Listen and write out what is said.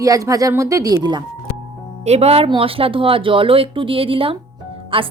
পেঁয়াজ ভাজার মধ্যে দিয়ে দিলাম। এবার মশলা ধোয়া জলও একটু দিয়ে দিলাম।